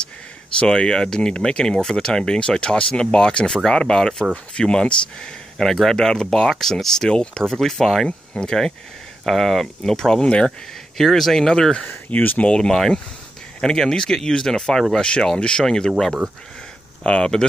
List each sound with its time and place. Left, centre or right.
0.5 s speech: left
7.4 s speech: centre
11.4 s speech: centre
12.1 s speech: left
12.4 s speech: centre
17.0 s speech: left